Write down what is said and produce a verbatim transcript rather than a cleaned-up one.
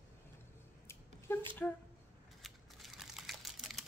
Hamster.